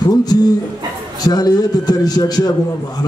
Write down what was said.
Runtii jaaliyadda tani sheegsheeg uma baahna.